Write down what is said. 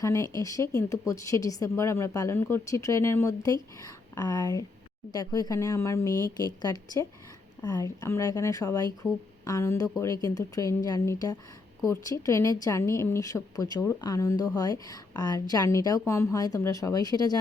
এখানে এসে কিন্তু 25শে ডিসেম্বর আমরা পালন করছি ট্রেনের মধ্যেই। আর দেখো এখানে আমার মেয়ে কেক কাটছে, আর আমরা এখানে সবাই খুব আনন্দ করে কিন্তু ট্রেন জার্নিটা করছি। ট্রেনের জার্নি এমনি সব প্রচুর আনন্দ হয়, আর জার্নিটাও কম হয়, তোমরা সবাই সেটা জানো।